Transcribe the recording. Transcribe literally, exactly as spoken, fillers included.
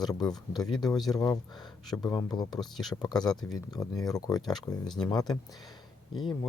Зробив до відео, зірвав, щоб вам було простіше показати, від однією рукою тяжко знімати. І